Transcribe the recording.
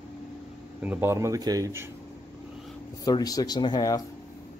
In the bottom of the cage. The 36 and a half.